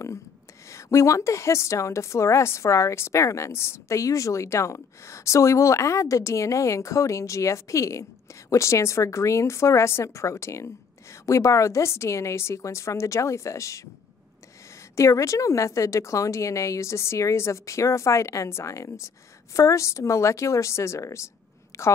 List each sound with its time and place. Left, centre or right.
0.7 s a woman's voice: left
15.0 s a woman's voice: left
21.7 s a sound: left